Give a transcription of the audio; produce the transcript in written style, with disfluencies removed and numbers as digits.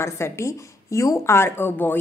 साठी You are a boy.